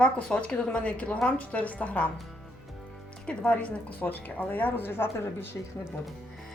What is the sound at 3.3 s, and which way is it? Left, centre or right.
A woman's voice, centre.